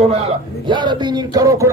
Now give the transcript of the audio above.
Sooneeyaa la. Yaa Rabbi, ɲiŋ karoo kono.